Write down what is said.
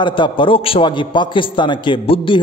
ಭಾರತ ಪರೋಕ್ಷವಾಗಿ ಪಾಕಿಸ್ತಾನಕ್ಕೆ ಬುದ್ಧಿ.